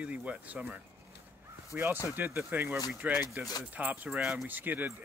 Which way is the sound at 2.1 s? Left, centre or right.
Right.